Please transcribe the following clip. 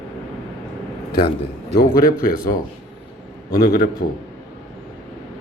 돼, 안 돼? 요 그래프에서 어느 그래프?